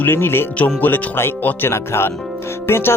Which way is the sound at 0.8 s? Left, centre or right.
Left.